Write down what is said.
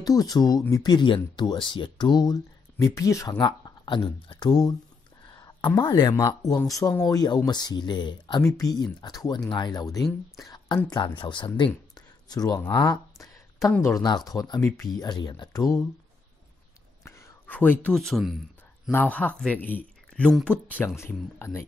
Tu cu mipi riantu a si a ṭul, mipi hrangah a nun a ṭul. Amah le amah uangsuang aw ih a um asile a mipi in a thu an ngai lo ding, an tlan hlosan ding. Curuangah tangdornak thawn a mipi a rian a ṭul. Hruaitu cun nauhak vek ih lungput thianghlim a neih.